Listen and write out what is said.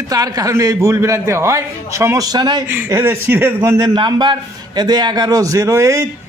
তার কারণে এই ভুল ভ্রান্তি হয়, সমস্যা নাই। এদের সিরাজগঞ্জের নাম্বার, এদের 1108।